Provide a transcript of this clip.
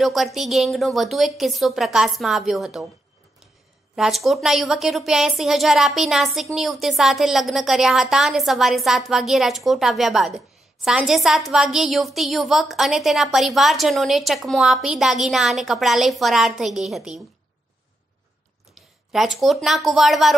કરતી ગેંગનો વધુ એક કિસ્સો પ્રકાશમાં આવ્યો હતો. રાજકોટના યુવકે રૂપિયા 80,000 આપી નાસિકની યુવતી સાથે લગ્ન કર્યા હતા અને સવારે 7 વાગ્યે રાજકોટ આવ્યા બાદ સાંજે 7 વાગ્યે યુવતી યુવક અને તેના પરિવારજનોને ચકમો આપી દાગીના અને કપડાં લઈ ફરાર થઈ ગઈ હતી. રાજકોટના કુવાડવા.